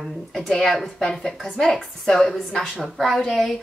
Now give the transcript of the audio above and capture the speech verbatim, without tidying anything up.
A day out with Benefit Cosmetics. So it was National Brow Day.